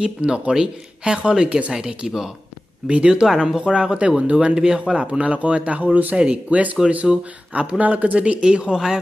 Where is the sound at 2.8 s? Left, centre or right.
Right.